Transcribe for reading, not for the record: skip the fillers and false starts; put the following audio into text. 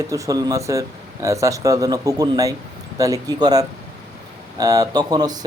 যেহেতু শোল মাছের চাষ করার জন্য পুকুর নাই, তাহলে কি করার? তখন হচ্ছে।